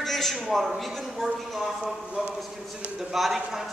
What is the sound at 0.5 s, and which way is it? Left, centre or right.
Speech, centre.